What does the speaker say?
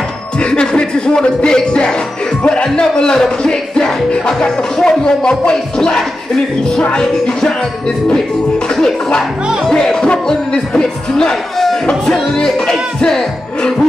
And bitches wanna dig that, but I never let them dig that. I got the 40 on my waist black, and if you try it, you dying in this bitch. Click clack. Yeah, Brooklyn in this bitch tonight. I'm chilling in H-Town. We